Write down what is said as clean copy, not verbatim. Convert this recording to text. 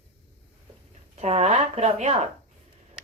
자, 그러면.